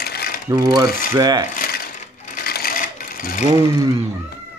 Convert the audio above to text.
What's that? Boom.